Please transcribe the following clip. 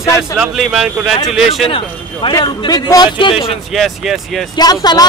Yes, lovely man, congratulations. Bigg Boss के Congratulations, yes. क्या सलाह?